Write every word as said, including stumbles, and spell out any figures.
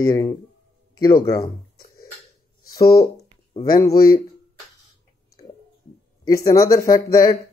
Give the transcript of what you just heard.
In kilogram. So when we, it's another fact that.